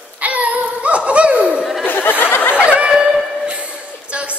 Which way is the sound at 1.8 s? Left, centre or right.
Left.